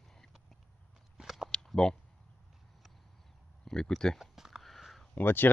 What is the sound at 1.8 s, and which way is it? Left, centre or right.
Speech, centre.